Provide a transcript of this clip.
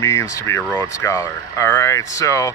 Means to be a Road Scholar. All right, so